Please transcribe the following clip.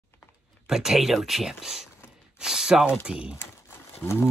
Potato chips. Salty. Ooh.